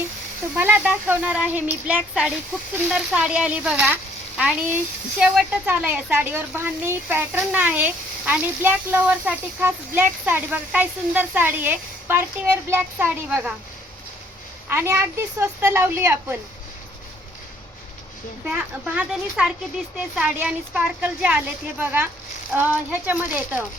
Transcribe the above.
तुम्हाला दाखवणार आहे मी ब्लॅक साडी. खूप सुंदर साडी आली बघा आणि शेवटच आला या साडीवर. बांधणी पॅटर्न आहे आणि ब्लॅक लवरसाठी खास ब्लॅक साडी बघा. काय सुंदर साडी आहे, party wear black sari बघा आणि अगदी स्वस्त लावली आपण. बांधणी सारखी दिसते साडी आणि स्पार्कल जे आले ते बघा, ह्याच्यामध्ये येतं.